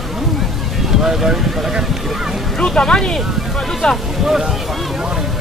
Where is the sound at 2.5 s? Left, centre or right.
Centre.